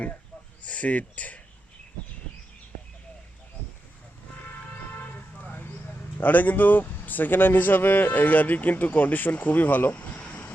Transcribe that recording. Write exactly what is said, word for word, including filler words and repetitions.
Seat. গাড়ি কিন্তু second hand হিসাবে এই গাড়ি কিন্তু কন্ডিশন খুবই ভালো।